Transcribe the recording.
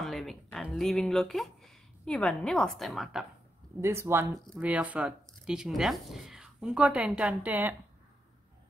Living and లీవింగ్లోకి ఇవన్నీ వస్తాయి అన్నమాట. This one way of teaching them. ఇంకోటి ఏంటంటే,